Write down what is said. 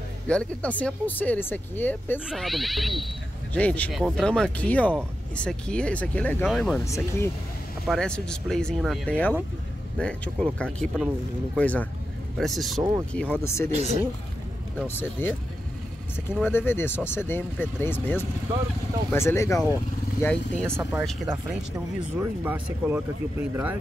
E olha que ele tá sem a pulseira. Esse aqui é pesado, mano. Gente, encontramos aqui, ó. Esse aqui é legal, hein, mano. Esse aqui aparece o displayzinho na tela, né? Deixa eu colocar aqui pra não coisar. Parece som aqui, roda CDzinho. Não, CD. Esse aqui não é DVD, só CD MP3 mesmo. Mas é legal, ó. E aí tem essa parte aqui da frente, tem um visor embaixo, você coloca aqui o pendrive.